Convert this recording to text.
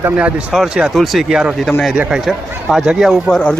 તમને આ જે સ્થળ છે, આ તુલસી કિયારો જે તમને અહીં દેખાય છે, આ જગ્યા ઉપર.